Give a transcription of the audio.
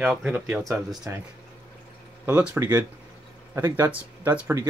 Yeah, I'll clean up the outside of this tank. But it looks pretty good. I think that's pretty good.